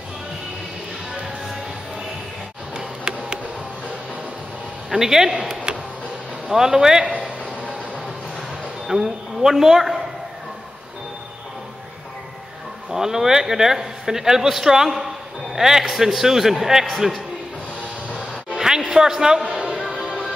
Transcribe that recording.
And again, all the way. And one more. All the way, you're there. Finish, elbow strong. Excellent, Susan, excellent. Hang first now.